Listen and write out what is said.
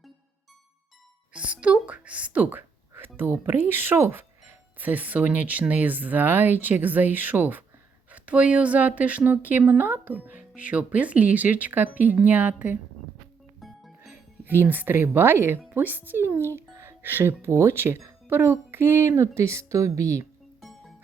Стук, стук, хто прийшов? Це сонячний зайчик зайшов в твою затишну кімнату, щоб із ліжечка підняти. Він стрибає по стіні, шепоче прокинутись тобі.